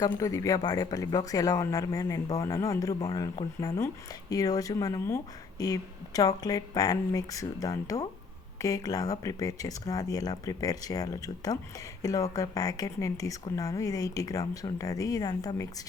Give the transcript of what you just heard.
Welcome to Divya Badepalli blogs. ఎలా ఉన్నారు మీరు? నేను బాగున్నాను, అందరూ బాగున్నారు అనుకుంటున్నాను. ఈరోజు మనము ఈ chocolate pan mix దాంతో కేక్ లాగా ప్రిపేర్ చేసుకున్నాం. అది ఎలా ప్రిపేర్ చేయాలో చూద్దాం. ఇలా ఒక ప్యాకెట్ నేను తీసుకున్నాను. ఇది 80 గ్రామ్స్ ఉంటుంది. ఇదంతా మిక్స్.